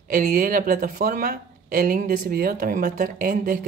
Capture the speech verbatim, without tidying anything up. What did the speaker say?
El I D de la plataforma, el link de ese video también va a estar en descripción.